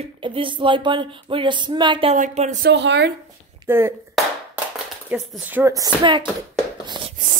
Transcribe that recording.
If this like button, we're gonna smack that like button so hard that it gets destroyed. Smack it.